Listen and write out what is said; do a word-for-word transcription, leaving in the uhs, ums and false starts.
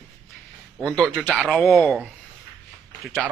Untuk cucak rowo. Cucak.